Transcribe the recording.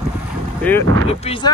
Et le paysage.